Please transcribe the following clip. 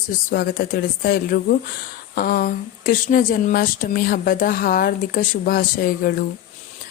ಸುಸ್ವಾಗತ ತಿಳಿಸ್ತಾ ಎಲ್ರಿಗೂ ಕೃಷ್ಣ ಜನ್ಮಾಷ್ಟಮಿ ಹಬ್ಬದ ಹಾರ್ದಿಕ ಶುಭಾಶಯಗಳು.